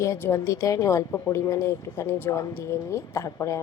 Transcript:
আর জল দিতে হয়নি, অল্প পরিমাণে একটুখানি জল দিয়ে নিয়ে তারপরে।